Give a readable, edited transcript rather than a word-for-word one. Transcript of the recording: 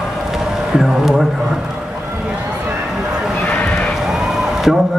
You know, work on. John.